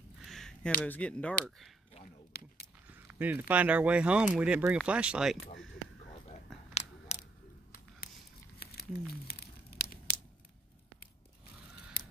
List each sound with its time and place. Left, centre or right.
0.2 s a sound: centre
0.8 s speech: centre
2.3 s speech: left
2.9 s speech: centre
6.2 s a sound: left
8.5 s tearing: left